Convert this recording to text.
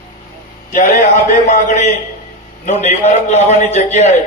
ત્યારે આ બે માંગણીનું નિવારણ લાવવાની જગ્યાએ.